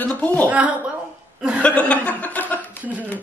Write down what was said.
In the pool. Well.